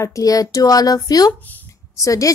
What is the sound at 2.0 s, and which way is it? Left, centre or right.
Speech, left.